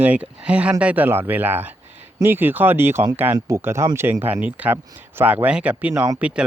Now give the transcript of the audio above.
ให้ท่านได้ตลอดเวลา นี่คือข้อดีของการปลูกกระท่อมเชิงพาณิชย์ครับ ฝากไว้ให้กับพี่น้องพิจาร